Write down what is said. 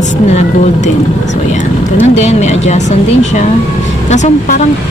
Na gold din. So, yan. Ganun din. May adjustan din siya. Kaso parang